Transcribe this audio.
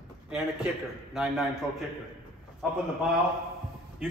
And a kicker, 9.9 Pro kicker. Up on the bow, you